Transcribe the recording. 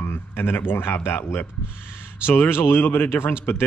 And then it won't have that lip. So there's a little bit of difference, but